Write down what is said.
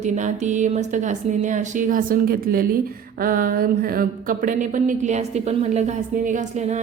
ना ती मस्त घासणीने अशी घासून घेतलेली. कपड्याने पण निघली असती, पण म्हणलं घासणीने घासले ना.